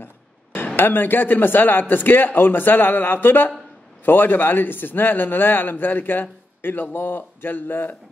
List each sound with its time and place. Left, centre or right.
0.7 s a man's voice: left